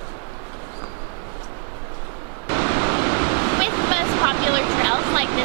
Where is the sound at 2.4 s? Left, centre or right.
Right.